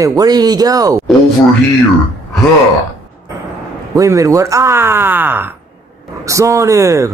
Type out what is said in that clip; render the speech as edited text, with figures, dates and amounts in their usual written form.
Where did he go? Over here. Huh. Wait a minute, what? Ah! Sonic!